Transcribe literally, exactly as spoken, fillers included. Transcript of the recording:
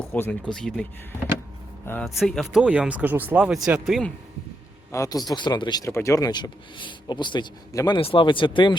Колхозненько згідний. А, Цей авто, я вам скажу, славиться тим. А тут з двох сторон, до речі, треба дьорнути, щоб опустити. Для мене славиться тим,